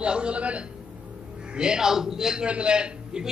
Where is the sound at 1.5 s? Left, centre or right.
Right.